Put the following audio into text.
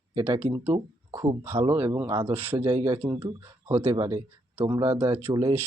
এটা কিন্তু খুব ভালো এবং আদর্শ জায়গা কিন্তু হতে পারে। তোমরা চলে এসো।